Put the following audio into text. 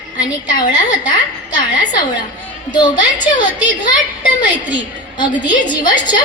आणि कावळा होता काळा सावळा. दोघांची होती घट्ट मैत्री, अगदी जीवश्च.